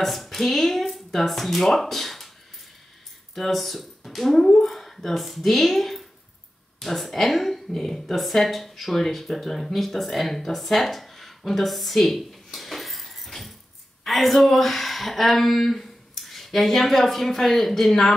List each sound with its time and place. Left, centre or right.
0.0 s speech: centre
3.3 s speech: centre
4.4 s speech: centre
4.6 s a woman's voice: centre